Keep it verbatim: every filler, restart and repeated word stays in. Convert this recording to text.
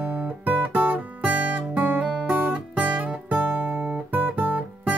(no speech)